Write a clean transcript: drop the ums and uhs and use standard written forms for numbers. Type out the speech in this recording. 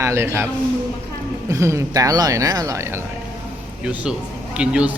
เลยครับ แต่อร่อยนะ อร่อย อร่อย ยูสุกินยู